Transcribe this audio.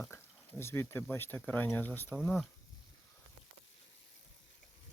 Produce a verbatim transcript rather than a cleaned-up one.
Так, звідти, бачите, крайня заставна.